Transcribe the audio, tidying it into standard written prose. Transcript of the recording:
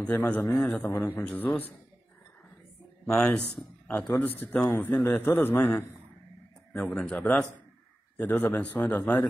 Tem mais a minha, já está morando com Jesus. Mas a todos que estão vindo, a todas as mães, né? Meu grande abraço. Que Deus abençoe das mães.